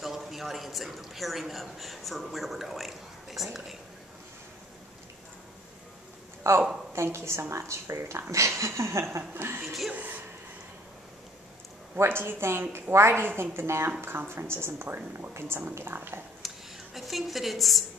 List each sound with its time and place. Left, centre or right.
0.0 s a man's voice: centre
6.4 s speech: right
9.7 s speech: centre
9.9 s speech: right
12.0 s speech: right
16.4 s a woman's voice: centre